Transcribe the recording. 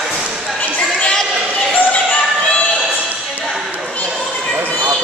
Keep moving your feet! Keep moving your feet!